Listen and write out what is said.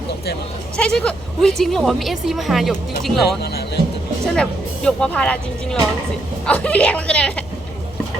ตกใจหมด ใช่ฉันก็อุ้ยจริงเหรอมี FC มาหาหยกจริงๆเหรอ เริ่มแล้วนะเริ่มจะมี ฉันแบบหยกประภาดาจริงๆเหรอสิเอาเรียกมากันเลย